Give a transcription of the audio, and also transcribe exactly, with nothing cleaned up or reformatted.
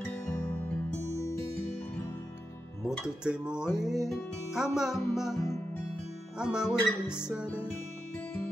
Moto te moe amama amawelisene.